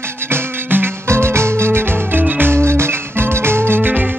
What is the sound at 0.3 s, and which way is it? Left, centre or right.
Music, right.